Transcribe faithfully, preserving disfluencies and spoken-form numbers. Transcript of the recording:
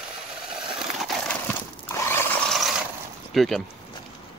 Do it again.